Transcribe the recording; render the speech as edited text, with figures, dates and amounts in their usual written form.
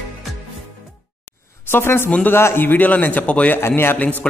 so friends, ముందుగా ఈ వీడియోలో నేను చెప్పబోయే అన్ని యాప్ లింక్స్ కూడా